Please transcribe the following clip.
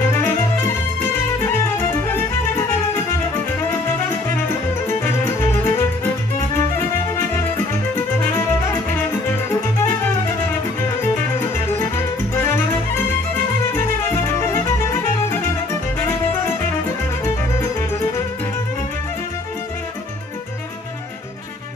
(no speech)